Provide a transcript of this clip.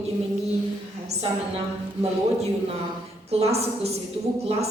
І мені саме на мелодію, на класику, світову класику.